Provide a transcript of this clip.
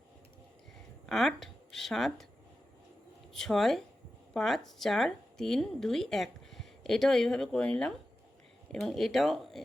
8 7 6 5 4 3 2 1, এটাও এইভাবে করে নিলাম এবং এটাও।